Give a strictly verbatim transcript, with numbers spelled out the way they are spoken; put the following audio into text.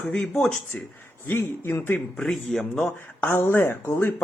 Бочці. Їй інтим приємно, але коли